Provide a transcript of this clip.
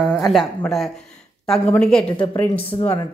അല്ല, നമ്മുടെ തങ്കമണി കയറ്റത്ത് പ്രിൻസ് എന്ന് പറഞ്ഞിട്ട്.